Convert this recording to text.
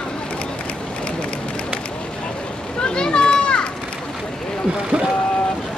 조진아!